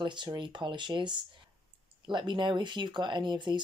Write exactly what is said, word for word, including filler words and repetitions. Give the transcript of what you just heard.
Glittery polishes. Let me know if you've got any of these.